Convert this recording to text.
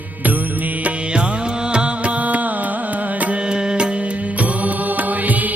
દુનિયામાં જ. કોઈ.